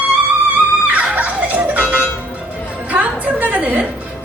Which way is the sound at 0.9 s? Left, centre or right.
Right.